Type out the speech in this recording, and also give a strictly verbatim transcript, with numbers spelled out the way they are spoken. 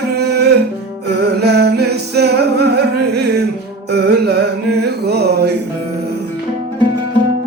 Öleni severim, öleni gayrı.